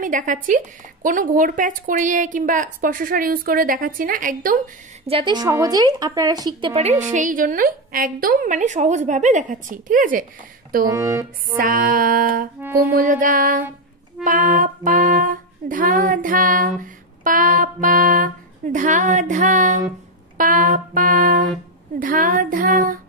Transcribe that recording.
আমি দেখাচ্ছি, কোনো ঘোর প্যাচ করিয়ে কিংবা স্পর্শস্বর ইউজ করে দেখাচ্ছি না, একদম যাতে সহজেই আপনারা শিখতে পারেন সেই জন্যই একদম মানে সহজভাবে দেখাচ্ছি, ঠিক আছে? তো সা কোমল গা পা পা ধা ধা পা পা ধা ধা পা পা ধা ধা।